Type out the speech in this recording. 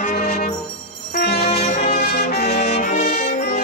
(no speech)